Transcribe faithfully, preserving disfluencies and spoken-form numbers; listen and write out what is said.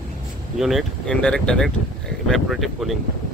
unit, indirect direct evaporative cooling.